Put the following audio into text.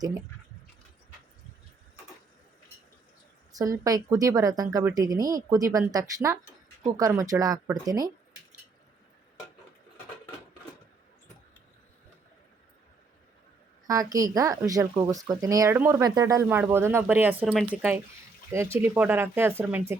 ಸ್ವಲ್ಪ ಈ ಕುದಿ ಬರೋ ತನಕ ಬಿಟ್ಟಿದ್ದೀನಿ. ಕುದಿ ಬಂದ ತಕ್ಷಣ ಕುಕ್ಕರ್ ಮುಚ್ಚಳ ಹಾಕ್ಬಿಡ್ತೀನಿ. ಹಾಕಿ ಈಗ ವಿಷಲ್ ಕೂಗಿಸ್ಕೊತೀನಿ. 2-3 ಮೆಥಡಲ್ಲಿ ಮಾಡ್ಬೋದು. ನಾವು ಬರೀ ಹಸಿರು ಮೆಣಸಿನ್ಕಾಯಿ ಚಿಲ್ಲಿ ಪೌಡರ್ ಹಾಕ್ತೆ ಹಸಿರು ಮೆಣಸಿನ್ಕಾಯಿ.